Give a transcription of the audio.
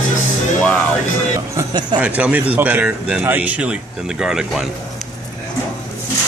Wow. All right, tell me if it's better than Thai chili. The garlic one.